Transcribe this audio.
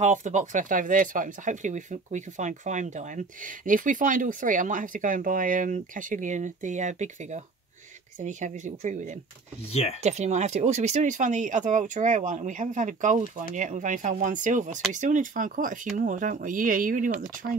Half the box left over there to open, so hopefully we can find Crime Dime. And if we find all three, I might have to go and buy Cashilion, the big figure, because then he can have his little crew with him. Yeah. Definitely might have to. Also, we still need to find the other ultra rare one, and we haven't found a gold one yet, and we've only found one silver, so we still need to find quite a few more, don't we? Yeah, you really want the train.